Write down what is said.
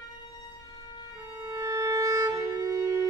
(no speech)